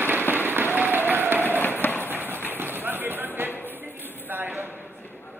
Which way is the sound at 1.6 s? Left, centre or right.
Left.